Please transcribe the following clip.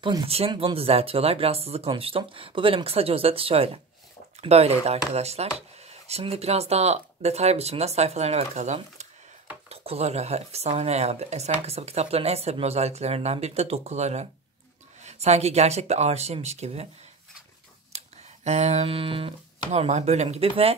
Bunun için bunu düzeltiyorlar. Biraz hızlı konuştum. Bu bölümün kısaca özeti şöyle. Böyleydi arkadaşlar. Şimdi biraz daha detay biçimde sayfalarına bakalım. Dokuları efsane ya. Esrarengiz Kasaba kitaplarının en sevdiğim özelliklerinden biri de dokuları. Sanki gerçek bir arşivmiş gibi. Normal bölüm gibi ve